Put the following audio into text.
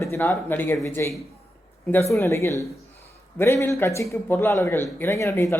நடிகர் விஜய். இந்த சூழ்நிலையில் விரைவில் கட்சிக்கு பொருளாளர்கள் இளைஞரணி.